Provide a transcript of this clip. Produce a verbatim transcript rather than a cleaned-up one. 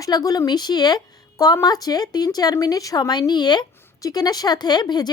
মশলাগুলো মিশিয়ে কম আঁচে তিন চার মিনিট সময় নিয়ে চিকেনের সাথে ভেজে।